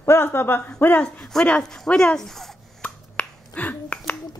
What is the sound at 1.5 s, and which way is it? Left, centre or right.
Speech, left.